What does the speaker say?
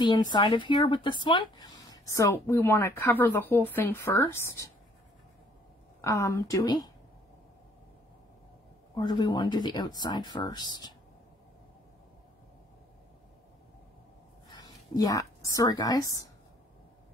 The inside of here with this one. So we want to cover the whole thing first. Do we? Or do we want to do the outside first? Yeah, sorry guys.